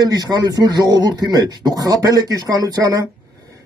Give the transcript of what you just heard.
Իշխանություն ժողովրդի մեջ։ Դուք խաբել եք իշխանությանը։